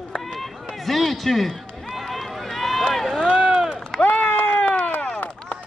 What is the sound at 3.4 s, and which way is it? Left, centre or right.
Run, right.